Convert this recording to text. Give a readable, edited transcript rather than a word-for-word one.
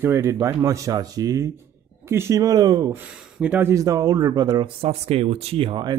Created by Masashi Kishimoto. Itachi is the older brother of Sasuke Uchiha and